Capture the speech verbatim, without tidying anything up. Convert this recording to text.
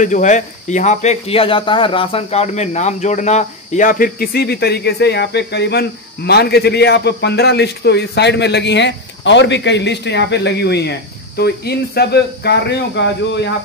जो है यहाँ पे किया जाता है। राशन कार्ड में नाम जोड़ना या फिर किसी भी तरीके से यहाँ पे करीबन मान के चलिए आप पंद्रह लिस्ट तो इस साइड में लगी हैं और भी कई लिस्ट यहाँ पे लगी हुई हैं। तो इन सब कार्यों का जो यहाँ।